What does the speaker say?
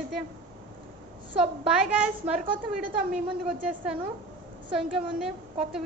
అయితే. So bye guys, మరికొత్త వీడియోతో మీ ముందుకు వచ్చేస్తాను. సో ఇంకేముంది, కొత్త.